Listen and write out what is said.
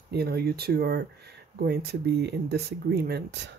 You know, you two are going to be in disagreement.